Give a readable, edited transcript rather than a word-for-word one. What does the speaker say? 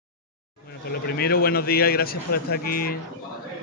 Bueno, pues lo primero, buenos días y gracias por estar aquí.